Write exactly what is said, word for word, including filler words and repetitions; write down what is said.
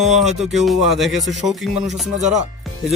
হয়তো কেউ দেখা গেছে শৌখিন মানুষ আছে না যারা, এই।